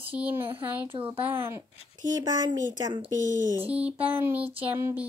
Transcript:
ชี้มือให้ดูบ้าน ที่บ้านมีจำปี ที่บ้านมีจำปี